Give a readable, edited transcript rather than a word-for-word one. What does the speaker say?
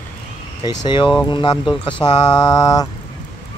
Kaysa yung nandun ka sa